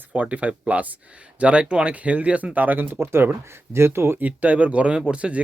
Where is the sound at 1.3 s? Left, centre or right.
Right.